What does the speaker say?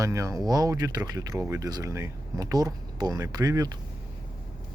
У Audi 3-літровий дизельний мотор, повний привід.